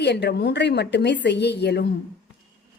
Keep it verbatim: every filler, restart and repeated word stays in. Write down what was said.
என்ற மூன்றை மட்டுமே செய்ய இயலும்.